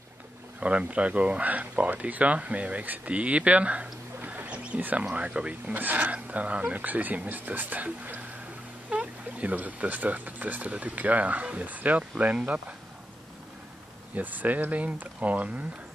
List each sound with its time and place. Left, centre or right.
0.6 s speech: centre
14.1 s speech: right